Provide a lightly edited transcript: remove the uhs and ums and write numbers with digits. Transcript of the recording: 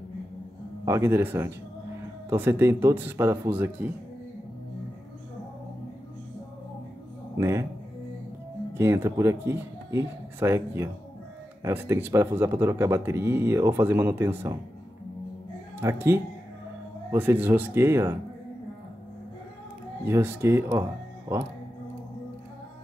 Olha que interessante. Então você tem todos esses parafusos aqui, né? Que entra por aqui e sai aqui, ó. Aí você tem que desparafusar para trocar a bateria ou fazer manutenção. Aqui você desrosqueia, ó. Desrosqueia, ó, ó.